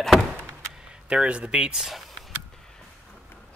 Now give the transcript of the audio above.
There is the Beats.